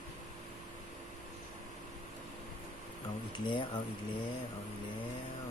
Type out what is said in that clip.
เอาอีกแล้ว เอาอีกแล้ว เอาอีกแล้ว